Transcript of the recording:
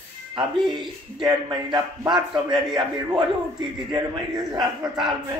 अभी 1.5 महीना बात तो मेरी अभी रोज होती थी, 1.5 महीने से अस्पताल में।